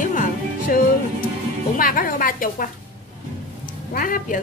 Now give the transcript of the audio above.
Mà xương cũng ba có 30 à. Quá hấp dẫn.